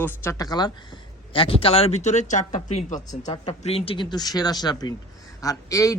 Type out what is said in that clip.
চারটা কালার, একই কালারের ভিতরে চারটা প্রিন্ট পাচ্ছেন। চারটা প্রিন্টই কিন্তু সেরা সেরা প্রিন্ট। আর এই